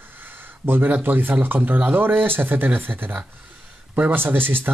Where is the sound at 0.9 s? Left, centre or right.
Right.